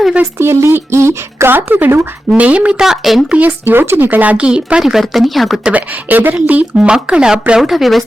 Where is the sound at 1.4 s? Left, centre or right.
Right.